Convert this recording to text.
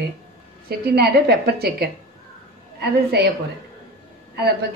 Chettinad pepper chicken அது செய்ய போகிறேன். அதை பற்றி.